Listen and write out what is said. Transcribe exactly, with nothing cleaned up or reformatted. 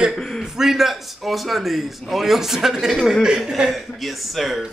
Free nuts on Sundays. Only on Sundays. Yes, sir.